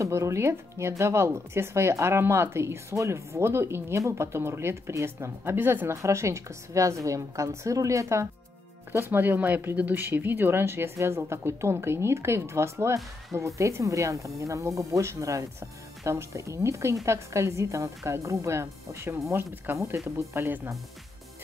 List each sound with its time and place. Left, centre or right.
0.0 s speech: right
5.4 s speech: right
6.0 s a woman's voice: right
9.2 s a woman's voice: right
19.3 s speech: right